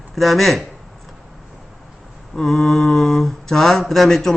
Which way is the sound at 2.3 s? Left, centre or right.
Centre.